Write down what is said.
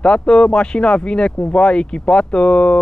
Mașina vine cumva echipată.